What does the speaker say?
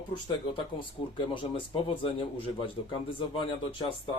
Oprócz tego taką skórkę możemy z powodzeniem używać do kandyzowania do ciasta.